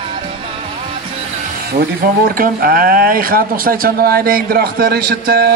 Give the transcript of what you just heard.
Wordt die van Workum. Hij gaat nog steeds aan de leiding. Daarachter is het.